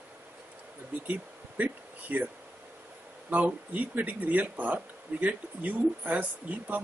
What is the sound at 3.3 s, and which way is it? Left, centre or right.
Speech, right.